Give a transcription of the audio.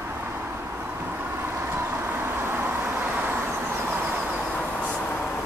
(no speech)